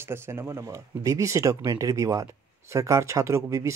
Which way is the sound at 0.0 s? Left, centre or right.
Right.